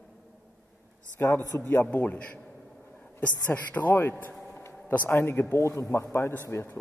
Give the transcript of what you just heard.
Es ist geradezu diabolisch. Es zerstreut das eine Gebot und macht beides wertlos.